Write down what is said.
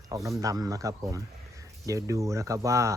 ออกดำๆนะครับผม เดี๋ยวดูนะครับว่า